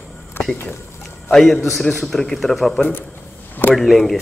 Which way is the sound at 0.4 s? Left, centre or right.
Left.